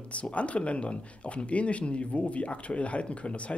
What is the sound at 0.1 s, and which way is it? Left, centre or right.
Speech, left.